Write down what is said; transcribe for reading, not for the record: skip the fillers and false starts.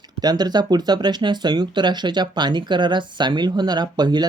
त्यानंतरचा पुढचा प्रश्न आहे, संयुक्त राष्ट्राच्या पाणी करारात सामील होणारा पहिला